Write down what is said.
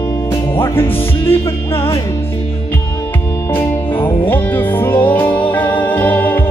Oh, I can sleep at night. I walk the floor.